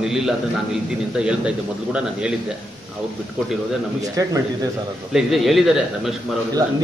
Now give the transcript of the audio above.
ನಿಲ್ಲಿಲ್ಲ ಅಂದರೆ ನಾನು ನಿಲ್ತೀನಿ ಅಂತ ಹೇಳ್ತಾ ಇದ್ದೆ. ಮೊದಲು ಕೂಡ ನಾನು ಹೇಳಿದ್ದೆ, ಅವ್ರು ಬಿಟ್ಕೊಟ್ಟಿರೋದೇ ನಮಗೆ. ಸ್ಟೇಟ್ಮೆಂಟ್ ಇದೆ ಸರ್ ಅದು. ಇಲ್ಲ, ಇದೆ, ಹೇಳಿದ್ದಾರೆ ರಮೇಶ್ ಕುಮಾರ್ ಅವರು.